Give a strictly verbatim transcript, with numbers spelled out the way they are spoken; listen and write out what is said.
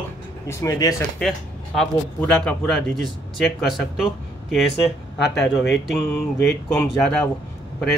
इसमें दे सकते हैं। आप वो पूरा का पूरा डिजीज चेक कर सकते हो कि ऐसे आता है। जो वेटिंग वेट को हम ज़्यादा प्रेस।